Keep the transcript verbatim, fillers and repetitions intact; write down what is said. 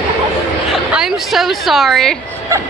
I'm so sorry.